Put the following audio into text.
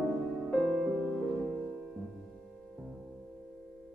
(no speech)